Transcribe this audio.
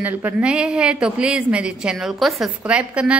Channel पर नए हैं तो प्लीज़ मेरे चैनल को सब्सक्राइब करना।